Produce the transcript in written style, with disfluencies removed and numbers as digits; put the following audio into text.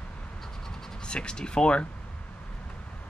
64.